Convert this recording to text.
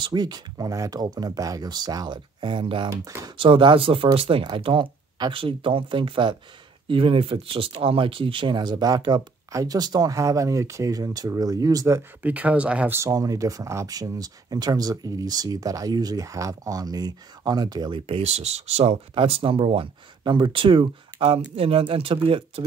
Week when I had to open a bag of salad. And so that's the first thing. I don't think that even if it's just on my keychain as a backup, I just don't have any occasion to really use that because I have so many different options in terms of EDC that I usually have on me on a daily basis. So that's number one. Number two, and to be